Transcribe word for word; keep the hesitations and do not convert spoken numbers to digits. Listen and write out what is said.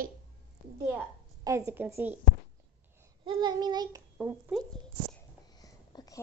There, as you can see. So let me like open it. Okay.